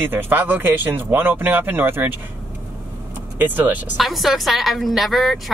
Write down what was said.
There's 5 locations, one opening up in Northridge. It's delicious. I'm so excited. I've never tried.